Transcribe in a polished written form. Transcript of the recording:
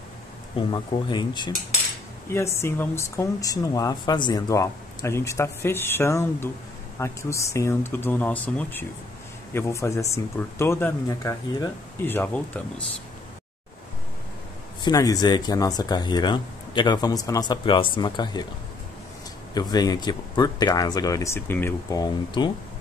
Uma corrente. E assim vamos continuar fazendo, ó. A gente tá fechando aqui o centro do nosso motivo. Eu vou fazer assim por toda a minha carreira e já voltamos. Finalizei aqui a nossa carreira e agora vamos para a nossa próxima carreira. Eu venho aqui por trás agora desse primeiro ponto.